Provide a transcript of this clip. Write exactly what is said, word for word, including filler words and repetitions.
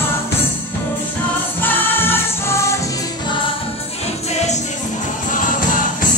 Późno spać chodziła i wcześnie wstawała.